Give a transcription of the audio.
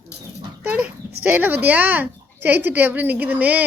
தடி ஸ்டைலை பார்த்தியா? ஜெயிச்சுட்டு எப்படி நிற்கிதுன்னு.